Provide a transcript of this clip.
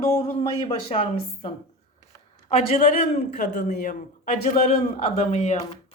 Doğrulmayı başarmışsın. Acıların kadınıyım, acıların adamıyım.